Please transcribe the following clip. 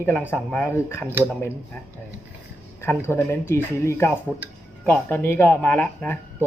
ที่กำลังสั่งมาก็คือคันทัวร์นาเมนต์นะ คันทัวร์นาเมนต์ G Series 9 ฟุต ก็ตอนนี้ก็มาละนะตัว